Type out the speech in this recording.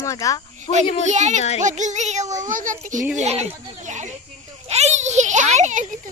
ಮಗ ಪೂಜೆ ಮಾಡುತ್ತಿದ್ದಾರೆ. ನೀವೇ ಹೇಳಿ.